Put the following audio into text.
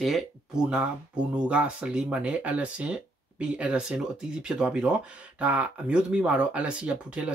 1 ဘိုနိုက14မှတ်နဲ့ Alison ပြီး Edison တို့အသီးသီးဖြစ်သွားပြီးတော့ဒါအမျိုးသမီးမှာတော့ Alexia Putellas။